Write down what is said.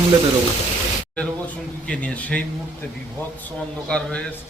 মিলে বেরোবো। চুমকিকে নিয়ে। সেই মুহূর্তে বিভৎস অন্ধকার হয়ে এসেছে।